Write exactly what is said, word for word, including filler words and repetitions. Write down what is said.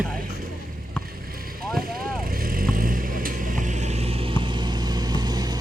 ค่อยแล้ว